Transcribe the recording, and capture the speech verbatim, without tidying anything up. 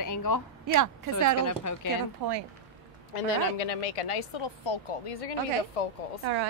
Angle. Yeah, because so that'll give a point. And then right. I'm going to make a nice little focal. These are going to okay. be the focals. All right.